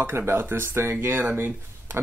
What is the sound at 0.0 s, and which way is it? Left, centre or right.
Speech, right.